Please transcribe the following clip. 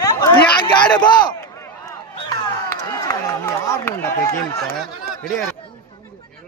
நீ அங்க ஆடு போ. நீ ஆடணும்டா போய் கேம் ரெடியா.